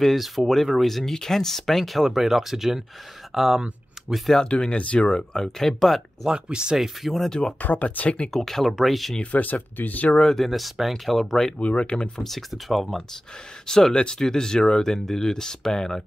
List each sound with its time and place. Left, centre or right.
0.0 s speech: centre
4.4 s speech: left
5.3 s speech: centre
6.3 s speech: right
6.8 s speech: centre
7.2 s speech: centre
7.6 s speech: left
8.3 s speech: centre
9.2 s speech: left
10.3 s speech: centre
11.5 s speech: left
12.2 s speech: centre